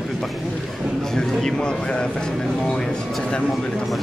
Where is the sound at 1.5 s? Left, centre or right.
Centre.